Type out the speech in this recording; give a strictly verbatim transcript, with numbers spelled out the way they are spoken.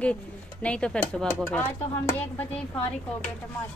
नहीं तो फिर सुबह को फिर। आज तो हम एक बजे ही फारिग हो गए थे।